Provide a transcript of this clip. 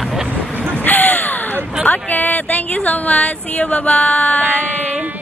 Oke, thank you so much. See you, bye-bye.